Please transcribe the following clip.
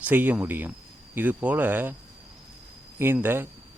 செய்ய முடியும். இதுபோல் இந்த